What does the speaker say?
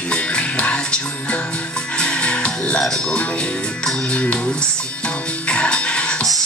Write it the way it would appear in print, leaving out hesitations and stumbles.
Più ragionare, l'argomento non si tocca.